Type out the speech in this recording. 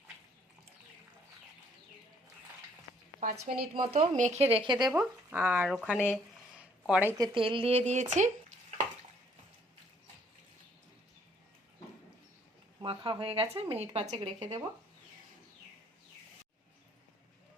5 minute মতো মেখে রেখে দেব। আর ওখানে কড়াইতে তেল দিয়ে দিয়েছি, মাখা হয়ে গেছে, মিনিট 5 রেখে দেব।